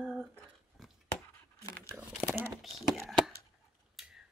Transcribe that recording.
Let me go back here.